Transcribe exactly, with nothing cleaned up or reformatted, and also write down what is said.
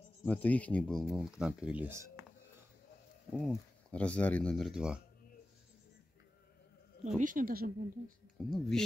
Ну, это ихний был, но он к нам перелез. О, розарий номер два. Ну, вишня даже будет, да? Ну, вишня.